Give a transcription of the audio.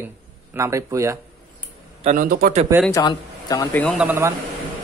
6000 ya. Dan untuk kode bearing jangan bingung teman-teman.